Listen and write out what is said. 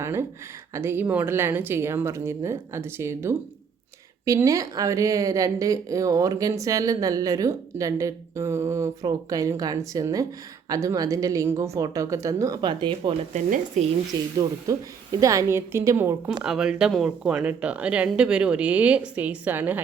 അത് ഈ മോഡലാണ് ചെയ്യാൻ പറഞ്ഞിരുന്നത്, അത് ചെയ്തു. പിന്നെ അവർ രണ്ട് ഓർഗൻസാൽ നല്ലൊരു രണ്ട് ഫ്രോക്ക് അതിനും കാണിച്ചു തന്ന്, അതും അതിന്റെ ലിങ്കും ഫോട്ടോ ഒക്കെ തന്നു. അപ്പോൾ അതേപോലെ തന്നെ സെയിം ചെയ്തു കൊടുത്തു. ഇത് അനിയത്തിന്റെ മോൾക്കും അവളുടെ മോൾക്കുമാണ് കേട്ടോ. രണ്ടുപേരും ഒരേ സൈസാണ്.